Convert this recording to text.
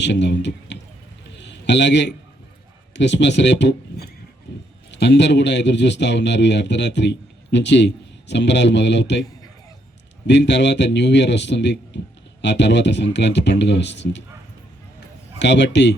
ఉంది. అలాగే క్రిస్మస్ రేపు అందరూ కూడా ఎదురు చూస్తూ ఉన్నారు. ఈ అర్ధరాత్రి నుంచి సంబరాలు మొదలవుతాయి. దీని తర్వాత న్యూ ఇయర్ వస్తుంది, ఆ తర్వాత సంక్రాంతి పండుగ వస్తుంది. కాబట్టి.